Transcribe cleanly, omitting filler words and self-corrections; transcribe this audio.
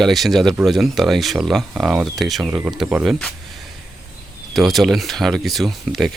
Collection যাদের প্রয়োজন তারা ইনশাল্লাহ আমাদের থেকে সংগ্রহ করতে পারবেন। তো চলেন আরও কিছু দেখে।